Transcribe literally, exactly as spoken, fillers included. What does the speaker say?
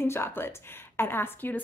Chocolate and ask you to